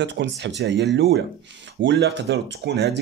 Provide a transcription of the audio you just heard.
تكون سحبتيها هي الأولى، ولا قدر تكون هذيك.